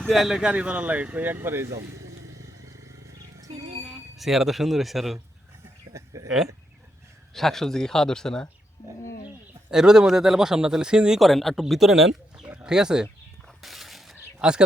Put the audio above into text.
আইলে গাড়ি ভাড়া লাগে, কই একবারেই যাম। চেহারা তো সুন্দর হয়েছে আরো। শাক সবজি কি খাওয়া ধরছে না? এই রোদের মধ্যে তাহলে বসাম না, তাহলে সিএনজি করেন, আর একটু ভিতরে নেন, ঠিক আছে? আজকে।